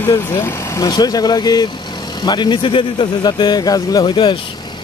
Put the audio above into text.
দিতেছে, মানে সরিষাগুলো আর কি মাটির নিচে দিয়ে দিতেছে যাতে গাছগুলো হইতে পারে।